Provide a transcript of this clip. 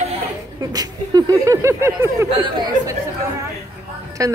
Turn.